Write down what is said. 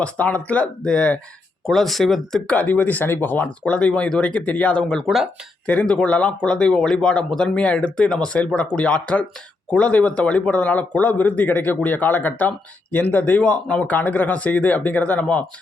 ஸ்தானத்தில் குலதெய்வத்துக்கு அதிபதி சனி பகவான். குலதெய்வம் இதுவரைக்கும் தெரியாதவங்க கூட தெரிந்து கொள்ளலாம். குலதெய்வ வழிபாடை முதன்மையாக எடுத்து நம்ம செயல்படக்கூடிய ஆற்றல், குலதெய்வத்தை வழிபடுறதுனால குல விருத்தி கிடைக்கக்கூடிய காலகட்டம். எந்த தெய்வம் நமக்கு அனுகிரகம் செய்யுது அப்படிங்கிறத நம்ம